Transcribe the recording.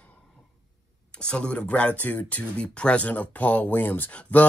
Salute of gratitude to the president of Paul Williams, the